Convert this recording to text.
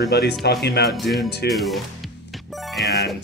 Everybody's talking about Dune 2, and